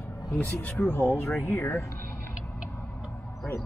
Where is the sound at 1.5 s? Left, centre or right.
Left.